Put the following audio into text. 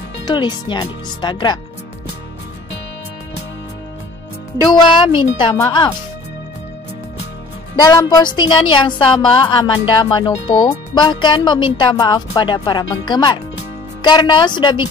Tulisnya di Instagram. 2. Minta maaf. Dalam postingan yang sama, Amanda Manopo bahkan meminta maaf pada para penggemar karena sudah